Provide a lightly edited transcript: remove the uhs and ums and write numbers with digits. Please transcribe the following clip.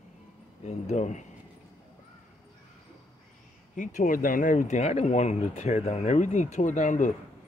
And he tore down everything. I didn't want him to tear down everything. He tore down the